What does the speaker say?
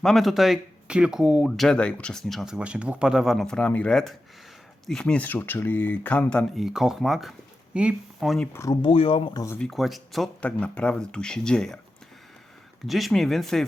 Mamy tutaj kilku Jedi uczestniczących, właśnie dwóch padawanów, Ram i Red, ich mistrzów, czyli Kantan i Kohmak, i oni próbują rozwikłać, co tak naprawdę tu się dzieje. Gdzieś mniej więcej